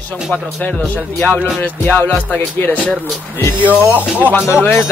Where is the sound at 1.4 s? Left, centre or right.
Left.